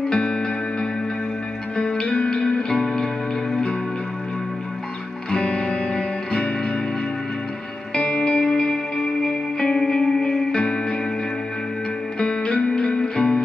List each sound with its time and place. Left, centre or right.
0.1 s music: centre
2.7 s music: centre
5.4 s music: left
7.9 s music: left
12.2 s music: left